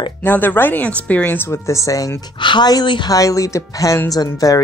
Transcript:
Now, the writing experience with this ink highly, highly depends and varies.